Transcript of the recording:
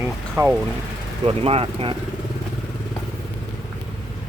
เข้านะส่วนมากนะ